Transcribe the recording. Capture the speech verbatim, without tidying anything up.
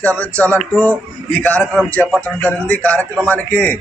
పరిష్కరించాలంటూ ఈ కార్యక్రమం చేపట్టడం జరిగింది. ఈ కార్యక్రమానికి.